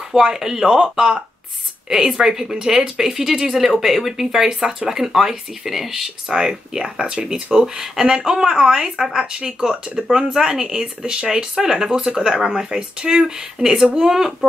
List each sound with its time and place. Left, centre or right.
0.1 s speech: centre
13.9 s speech: centre